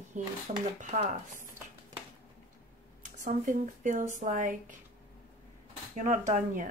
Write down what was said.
Here from the past. Something feels like you're not done yet.